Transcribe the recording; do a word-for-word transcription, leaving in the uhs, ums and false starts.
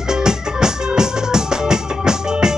(no speech)